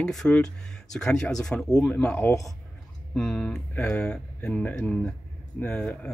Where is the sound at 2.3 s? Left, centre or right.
Left.